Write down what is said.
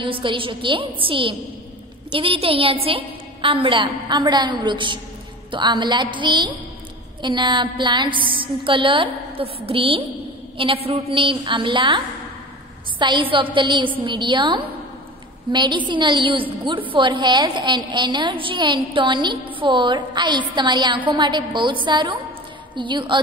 Use કરી શકીએ છીએ. એવી રીતે અહીંયા છે આમળા, આમળાનું વૃક્ષ. તો આમલા ટ્રી, એના પ્લાન્ટ્સ કલર તો ગ્રીન, એના fruit name amla, size of the leaves medium, medicinal use good for health and energy and tonic for eyes, તમારી આંખો માટે બહુ જ સારું. યુ.